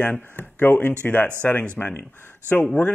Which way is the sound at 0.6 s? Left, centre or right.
Left.